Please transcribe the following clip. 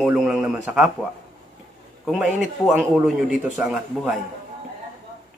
Tumulong lang naman sa kapwa. Kung mainit po ang ulo nyo dito sa Angat Buhay,